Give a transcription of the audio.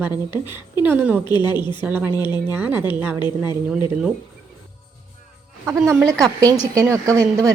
പറഞ്ഞിട്ട് പിന്നെ ഒന്നും നോക്കിയില്ല, ഈസിയുള്ള പണിയല്ലേ. ഞാനതെല്ലാം അവിടെ ഇരുന്ന് അരിഞ്ഞുകൊണ്ടിരുന്നു. അപ്പം നമ്മൾ കപ്പയും ചിക്കനും ഒക്കെ വെന്ത്.